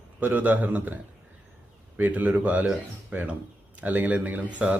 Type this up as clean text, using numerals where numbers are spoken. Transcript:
ഒരു ഉദാഹരണത്തിന് വീട്ടിലൊരു പാല് വേണം, അല്ലെങ്കിൽ എന്തെങ്കിലും സാധനം.